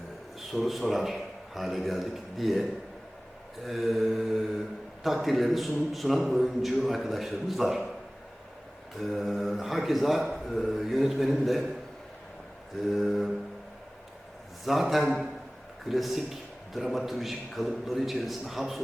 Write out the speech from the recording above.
Soru sorar hale geldik diye takdirlerini sunan oyuncu arkadaşlarımız var. Hakeza yönetmenin de zaten klasik dramaturjik kalıpları içerisinde.